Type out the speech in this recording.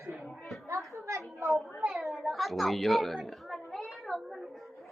แล้วคือมันล้มไปเลยแล้ว ตรงนี้เยอะเลยเนี่ย มันไม่ได้ล้มมัน